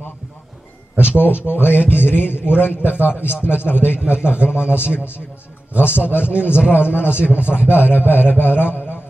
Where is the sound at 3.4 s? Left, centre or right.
Left.